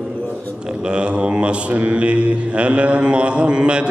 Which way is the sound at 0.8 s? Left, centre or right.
Right.